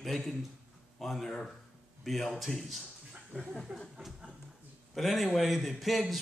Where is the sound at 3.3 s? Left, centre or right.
Right.